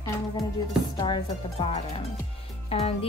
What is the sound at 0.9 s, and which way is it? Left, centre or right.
Music, centre.